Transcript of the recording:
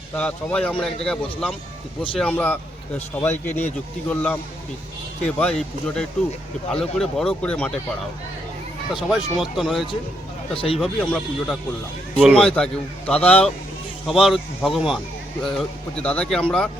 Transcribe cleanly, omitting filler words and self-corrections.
তা সবাই আমরা এক জায়গায় বসলাম, বসে আমরা সবাইকে নিয়ে যুক্তি করলাম যে বা এই পুজোটা একটু ভালো করে বড় করে মাঠে করা হোক। তা সবাই সমর্থন হয়েছে, তা সেইভাবেই আমরা পুজোটা করলাম। সময় থাকে দাদা সবার ভগবান, বলছে দাদাকে আমরা।